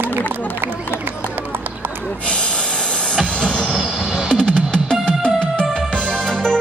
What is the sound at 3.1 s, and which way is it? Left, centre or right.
Music, centre.